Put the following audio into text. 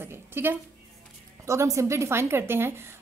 सके, ठीक है। तो अगर हम सिंपली डिफाइन करते हैं।